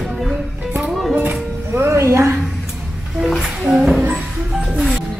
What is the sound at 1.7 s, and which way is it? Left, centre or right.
Music, right.